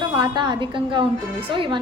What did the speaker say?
వాత అధికంగా ఉంటుంది. సో ఇవన్నీ.